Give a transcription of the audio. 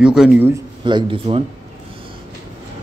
You can use like this one.